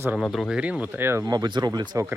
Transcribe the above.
На другий Грінвуд. Я, мабуть, зроблю це окремо.